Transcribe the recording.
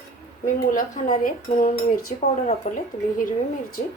मी मुलं खाणारे म्हणून मिरची पावडर वापरले, तुम्ही हिरवी मिरची.